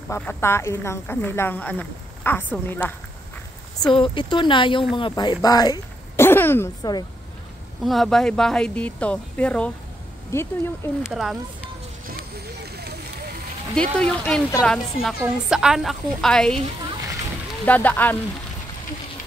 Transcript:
Papatain ng kanilang aso nila. So, ito na yung mga bahay-bahay. Sorry. Mga bahay-bahay dito. Pero, dito yung entrance. Dito yung entrance na kung saan ako ay dadaan.